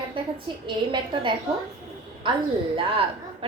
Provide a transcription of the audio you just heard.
দেখাচ্ছি, এই ম্যাটটা দেখো, আল্লাহ।